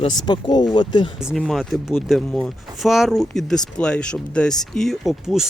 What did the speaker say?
Розпаковувати, знімати будемо фару і дисплей, щоб десь, і опуск.